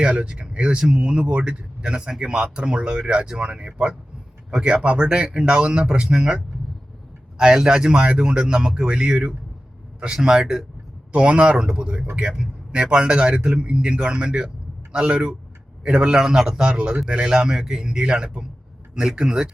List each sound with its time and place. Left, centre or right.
0.1 s a man's voice: centre
11.1 s a man's voice: right
16.6 s a man's voice: right